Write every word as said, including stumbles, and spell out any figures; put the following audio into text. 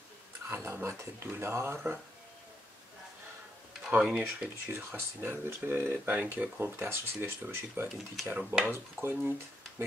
علامت دلار. پایینش خیلی چیز خاصی نداره. برای اینکه به پمپ دسترسی داشته باشید باید این تیکه رو باز بکنید.